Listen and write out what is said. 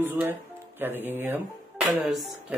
Use हुआ है। क्या देखेंगे हम? कलर्स। क्या